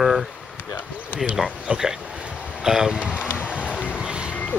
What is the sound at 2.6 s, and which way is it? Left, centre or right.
Speech, centre.